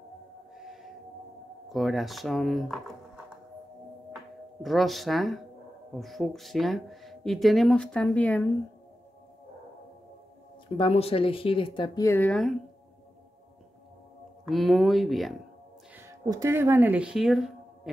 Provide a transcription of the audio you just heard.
Corazón rosa o fucsia. Y tenemos también, vamos a elegir esta piedra. Muy bien. Ustedes van a elegir.